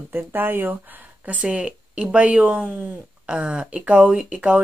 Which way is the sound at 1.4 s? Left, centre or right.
Centre.